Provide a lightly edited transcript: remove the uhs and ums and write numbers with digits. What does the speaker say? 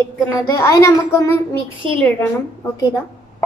വെക്കുന്നത്. അത് നമുക്കൊന്ന് മിക്സിയിലിടണം. ഓക്കെ, ഇതാ.